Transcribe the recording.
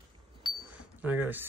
I got a